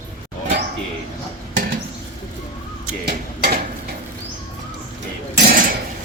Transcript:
อ๋อเจ เจ เจ.